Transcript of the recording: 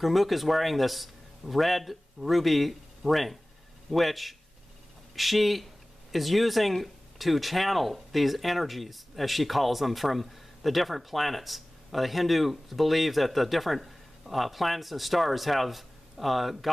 Gurmukh is wearing this red ruby ring, which she is using to channel these energies, as she calls them, from the different planets. Hindu believe that the different planets and stars have